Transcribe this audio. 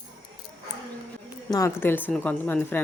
నాకు తెలిసిన కొంతమంది ఫ్రెండ్స్.